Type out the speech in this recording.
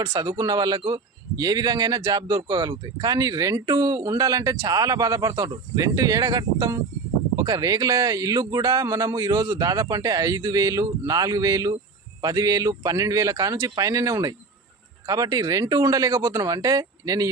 చదువుకున్న వాళ్ళకు ఏ విధంగా అయినా జాబ్ దొరకగలుగుతాయి. కానీ రెంటు ఉండాలంటే చాలా బాధపడుతుంటారు. రెంటు ఏడ కడతాం? ఒక రేకుల ఇల్లుకు కూడా మనము ఈరోజు దాదాపు అంటే 5,000, 4,000, 10,000, 12,000 కానుంచి పైననే ఉన్నాయి. కాబట్టి రెంటు ఉండలేకపోతున్నాం. అంటే నేను.